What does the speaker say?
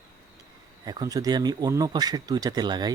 এখন যদি আমি অন্য পাশের দুইটাতে লাগাই।